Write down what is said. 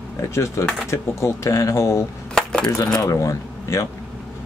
That's just a typical 10 hole. Here's another one. Yep.